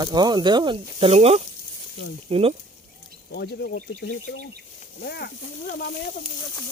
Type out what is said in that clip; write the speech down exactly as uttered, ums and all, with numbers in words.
Oh, hindi oh. Talong oh. Yun oh. Oo, dyan, pero pitahin ito lang. Mamaya. Pitahin mo na, mamaya pag.